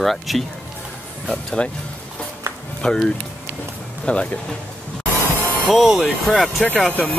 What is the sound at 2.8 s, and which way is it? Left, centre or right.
Speech, centre.